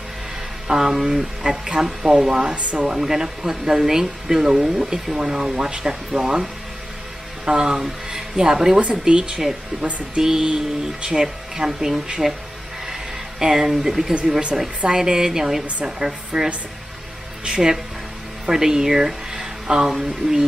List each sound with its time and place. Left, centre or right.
0.7 s speech: centre
2.9 s speech: centre
12.8 s a sound: centre
14.1 s speech: centre
17.5 s speech: centre